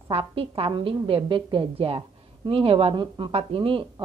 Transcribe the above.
Sapi, kambing, bebek, gajah. Ini hewan empat ini.